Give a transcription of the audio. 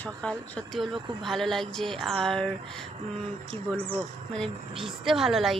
সকাল সত্যি বলবো খুব ভালো লাগছে। আর কি বলবো, মানে ভিজতে ভালো লাগে।